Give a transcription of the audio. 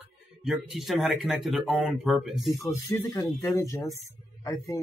You teach them how to connect to their own purpose. Because physical intelligence, I think.